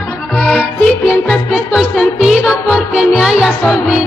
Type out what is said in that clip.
Si piensas que estoy sentido porque me hayas olvidado.